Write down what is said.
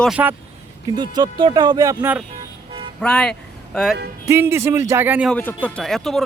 10 হাত, কিন্তু চত্বরটা হবে আপনার প্রায় 3 ডিসিমিল জায়গা নিয়ে হবে চত্বরটা, এত বড়।